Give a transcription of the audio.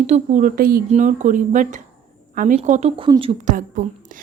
তো পুরোটাই ইগনোর করি, বাট আমি কতক্ষণ চুপ থাকবো?